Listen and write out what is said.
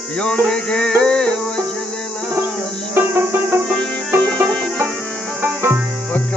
یو میږی وژلی.